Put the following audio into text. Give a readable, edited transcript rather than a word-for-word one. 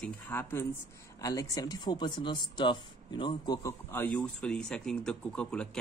Happens, and like 74% of stuff, you know, Coca are used for recycling the Coca-Cola.